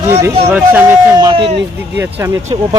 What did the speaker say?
দিয়ে দিই। এবার হচ্ছে আমি হচ্ছে মাটির নিচ দিক দিয়ে হচ্ছে আমি হচ্ছে ওপার।